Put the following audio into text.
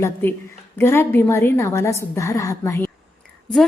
लागते. घरात बिमारी नावाला सुद्धा राहत नाही. जर